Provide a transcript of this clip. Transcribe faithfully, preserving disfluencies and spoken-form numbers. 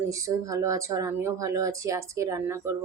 নিশ্চয়ই ভালো আছো আর আমিও ভালো আছি। আজকে রান্না করব।